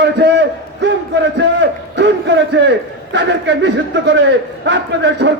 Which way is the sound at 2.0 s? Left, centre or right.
Right.